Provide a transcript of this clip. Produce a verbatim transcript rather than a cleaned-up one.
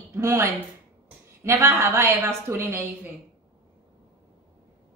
One. Never have I ever stolen anything.